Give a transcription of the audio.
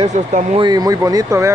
Eso está muy, muy bonito, vean.